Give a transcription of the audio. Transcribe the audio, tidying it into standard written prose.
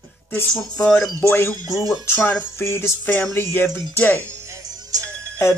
This one for the boy who grew up trying to feed his family every day.